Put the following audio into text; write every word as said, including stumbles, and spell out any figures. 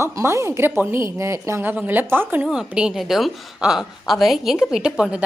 மாயாங்கிற பொண்ணு எங்க, நாங்கள் அவங்கள பார்க்கணும் அப்படின்னதும், அவ எங்கள் வீட்டு பொண்ணு தான்.